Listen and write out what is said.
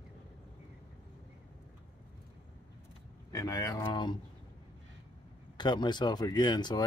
And I cut myself again, so